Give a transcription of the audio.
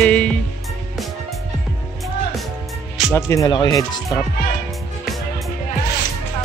Dapat dinala ko yung head strap.